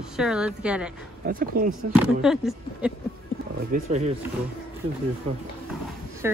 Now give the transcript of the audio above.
Sure, let's get it. That's a cool extension board. Like this right here is cool. Sure.